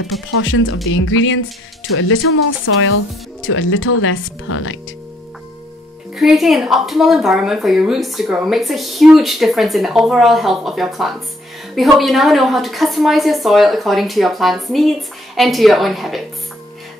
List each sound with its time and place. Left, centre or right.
0.3 s speech: left
6.1 s speech: centre